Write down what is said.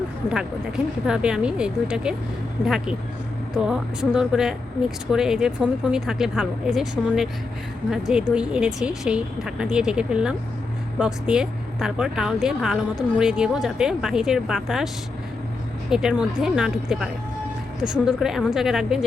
ঢাকবো। দেখেন কীভাবে আমি এই দইটাকে ঢাকি। তো সুন্দর করে মিক্সড করে, এই যে ফমি ফমি থাকলে ভালো। এই যে সুমনের যে দই এনেছি সেই ঢাকনা দিয়ে ঢেকে ফেললাম বক্স দিয়ে। তারপর টাওয়াল দিয়ে ভালো মতন মুড়ে দিব যাতে বাহিরের বাতাস এটার মধ্যে না ঢুকতে পারে। তো সুন্দর করে এমন জায়গায় রাখবেন।